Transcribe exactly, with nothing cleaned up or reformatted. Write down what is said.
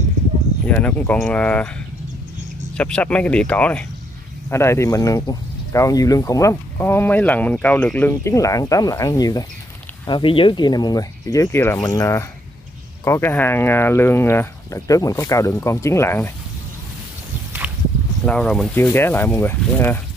Giờ nó cũng còn uh, sắp sắp mấy cái địa cỏ này. Ở đây thì mình câu nhiều lươn khủng lắm, có mấy lần mình câu được lươn chín lạng tám lạng nhiều thôi. Ở phía dưới kia này mọi người, phía dưới kia là mình uh, có cái hang uh, lươn uh, đợt trước mình có câu được con chín lạng này, lâu rồi mình chưa ghé lại mọi người. Để, uh,